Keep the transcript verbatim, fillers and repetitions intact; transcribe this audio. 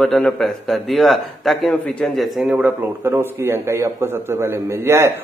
Button में press कर दिया ताकि मैं फ्यूचर जैसे ही वीडियो अपलोड करूं उसकी जानकारी आपको सबसे पहले मिल जाए।